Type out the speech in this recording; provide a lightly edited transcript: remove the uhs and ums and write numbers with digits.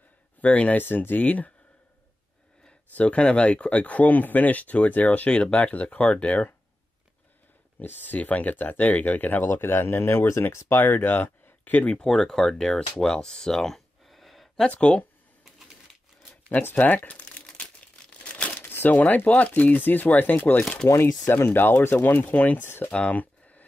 Very nice indeed. So kind of a chrome finish to it there. I'll show you the back of the card there. Let me see if I can get that. There you go. You can have a look at that. And then there was an expired Kid Reporter card there as well. So that's cool. Next pack. So when I bought these, these were, I think, were like $27 at one point.